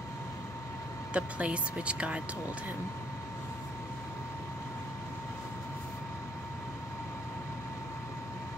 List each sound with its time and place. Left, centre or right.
1.1 s speech: centre